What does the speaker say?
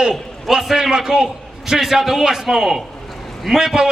Василь Макух 68-му. Ми